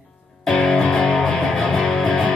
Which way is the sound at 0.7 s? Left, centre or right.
Left.